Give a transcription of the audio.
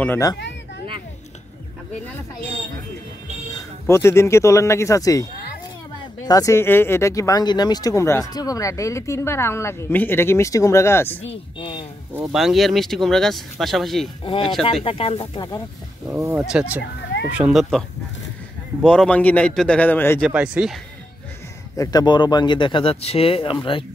মনে না? প্রতিদিন কি তোলেন নাকি চাচি? চাচি, এটা কি বাঙ্গি না মিষ্টি কুমড়া? মিষ্টি কুমড়া ডেইলি তিনবার আউন লাগে। এটা কি মিষ্টি কুমড়া গাছ? জি হ্যাঁ। ও, বাঙ্গি আর মিষ্টি কুমড়া গাছ পাশাপাশি একসাথে? কান্দা কান্দা লাগা। ও আচ্ছা আচ্ছা, খুব সুন্দর তো। বড় বাঙ্গি না একটু দেখা যাবে, এই যে পাইছি একটা বড় বাঙ্গি দেখা যাচ্ছে। আমরা।